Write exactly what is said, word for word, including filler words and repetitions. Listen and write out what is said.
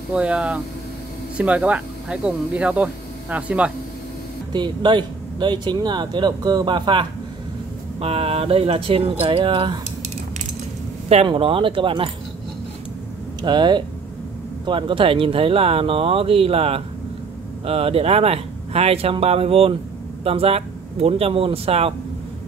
Tôi uh, xin mời các bạn hãy cùng đi theo tôi. Nào, xin mời. Thì đây, đây chính là cái động cơ ba pha mà đây là trên cái uh, tem của nó đây các bạn này. Đấy, các bạn có thể nhìn thấy là nó ghi là uh, điện áp này hai trăm ba mươi vôn tam giác, bốn trăm vôn sao.